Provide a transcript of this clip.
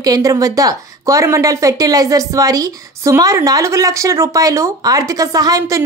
కేంద్రం వద్ద కోరమండల్ ఫెర్టిలైజర్స్ వారి సుమారు 4 లక్షల రూపాయలు ఆర్థిక సహాయంతో.